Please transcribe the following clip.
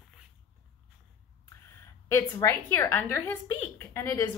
It's right here under his beak, and it is